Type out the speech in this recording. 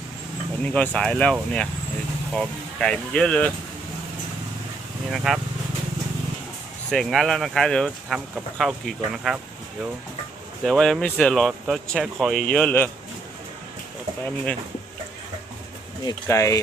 ตอนนี้ก็สายแล้วเนี่ย ของไก่มันเยอะเลย นี่นะครับ เสร็จงานแล้วนะครับ เดี๋ยวทำกับข้าวกินก่อนนะครับ เดี๋ยว แต่ว่ายังไม่เสร็จหรอก ต้องแช่ของอีกเยอะเลย แป๊บนึง นี่ไก่